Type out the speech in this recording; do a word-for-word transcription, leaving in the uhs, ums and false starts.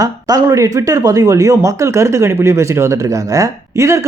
தங்களுடைய ட்விட்டர் பதிவுகளையும் மக்கள் கருத்து கணிப்புலையும் பேசிட்டு வந்துட்டு இருக்காங்க. இதற்கு.